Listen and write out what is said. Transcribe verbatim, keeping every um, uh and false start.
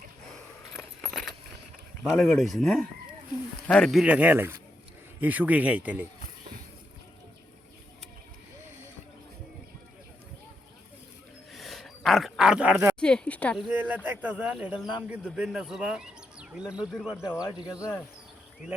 ভালো করে হয়েছে না? আরে বিড়িটা খেয়ে লাগে, এই শুকিয়ে খাই তাহলে। আর আর আর স্টার্ট। এই যে এলা দেখতেছেন, এটার নাম কিন্তু বেন্না শোভা। এগুলা নদীর পাড় দেওয়া হয়, ঠিক আছে? এগুলা।